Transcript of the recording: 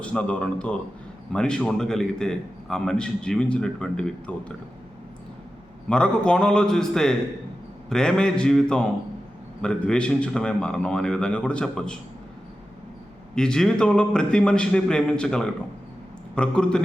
ధోరణితో మనిషి ఉండగలిగితే ఆ మనిషి జీవించినటువంటి వ్యక్తి అవుతాడు. మరొక కోణంలో చూస్తే ప్రేమే జీవితం, మరి ద్వేషించటమే మరణం అనే విధంగా కూడా చెప్పచ్చు. ఈ జీవితంలో ప్రతి మనిషిని ప్రేమించగలగటం, ప్రకృతిని.